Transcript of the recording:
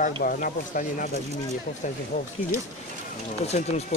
Na powstanie nadać imię powstań chłopców jest to Centrum Sportu.